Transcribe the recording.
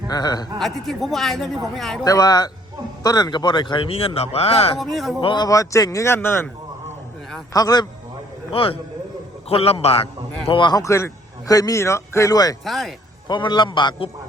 อ่ะจริงๆผมบ่อายเรื่องนี้ผมไม่อายด้วย แต่ว่าตอนนั้นก็บ่ได้ใครมีเงินดอกว่า แต่ก็บ่มีใคร เพราะว่าเจ๊งคือกันตอนนั้น เอออ่ะ เขาก็เลยโอ้ยคนลำบาก เพราะว่าเขาเคยมีเนาะเคยรวย ใช่ เพราะมันลำบากปุ๊บ